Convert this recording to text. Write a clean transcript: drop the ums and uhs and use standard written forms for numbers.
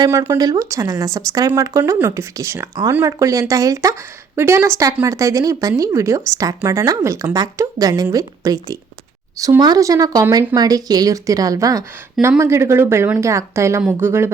ಮಾಡ್ಕೊಂಡಿಲ್ವೋ ಚಾನಲ್ನ ಸಬ್ಸ್ಕ್ರೈಬ್ ಮಾಡಿಕೊಂಡು notification on ಮಾಡ್ಕೊಳ್ಳಿ ಅಂತ ಹೇಳ್ತಾ ವಿಡಿಯೋನ ಸ್ಟಾರ್ಟ್ ಮಾಡ್ತಾ ಇದ್ದೀನಿ. ಬನ್ನಿ, ವಿಡಿಯೋ ಸ್ಟಾರ್ಟ್ ಮಾಡೋಣ. Welcome back to Gardening with Preethi. ಸುಮಾರು ಜನ ಕಾಮೆಂಟ್ ಮಾಡಿ ಕೇಳಿರ್ತೀರ ಅಲ್ವಾ, ನಮ್ಮ ಗಿಡಗಳು ಬೆಳವಣಿಗೆ ಆಗ್ತಾ ಇಲ್ಲ, ಮೊಗ್ಗುಗಳು.